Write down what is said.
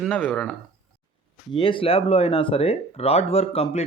చిన్న వివరణ. ఏ స్లాబ్లో అయినా సరే rod work complete.